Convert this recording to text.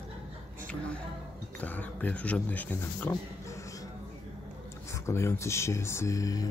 Tak, pierwszorzędne śniadanko. Składające się z